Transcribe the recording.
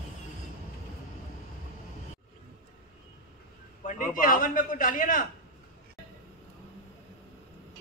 पंडित जी हवन में कुछ डालिए ना।